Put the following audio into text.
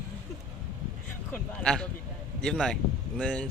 คนบ้า อ่ะ ตัวบิดได้ ยิ้มหน่อยหนึ่ง